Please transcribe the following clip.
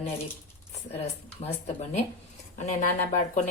રીત સરસ મસ્ત બને અને નાના બાળકોને.